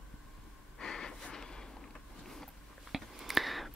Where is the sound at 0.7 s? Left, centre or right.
Left.